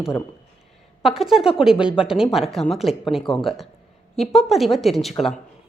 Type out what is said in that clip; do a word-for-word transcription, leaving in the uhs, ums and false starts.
வரும். பக்கத்தில் இருக்கக்கூடிய பெல் பட்டனை மறக்காமல் கிளிக் பண்ணிக்கோங்க. இப்போ பதிவை தெரிஞ்சுக்கலாம்.